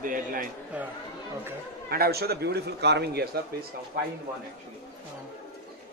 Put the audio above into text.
The headline. Yeah, okay. And I will show the beautiful carving here, sir. Please come. 5 in 1 actually.